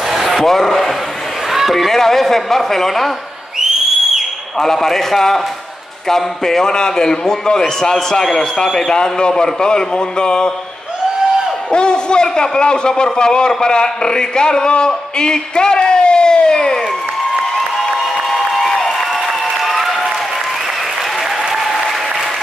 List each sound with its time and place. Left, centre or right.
0.1 s speech: centre
1.5 s a sound: centre
1.9 s a man's voice: centre
3.5 s whistle: centre
4.6 s a man's voice: centre
11.7 s a man's voice: left
17.8 s a sound: centre
19.5 s applause: centre
21.2 s applause: centre
21.5 s applause: centre